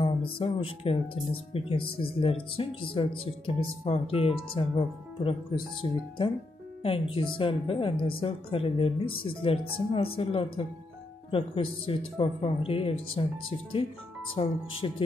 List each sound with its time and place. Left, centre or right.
0.4 s speech: left
14.3 s speech: left